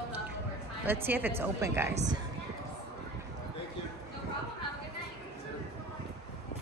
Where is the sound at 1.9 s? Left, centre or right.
Right.